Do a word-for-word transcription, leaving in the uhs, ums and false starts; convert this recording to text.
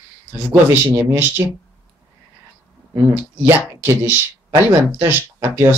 W głowie się nie mieści. Ja kiedyś paliłem też papierosy.